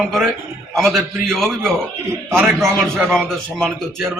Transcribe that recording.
করে আমাদের প্রিয় অভিভাবক তারেক রহমান সাহেব আমাদের সম্মানিত চেয়ারম্যান।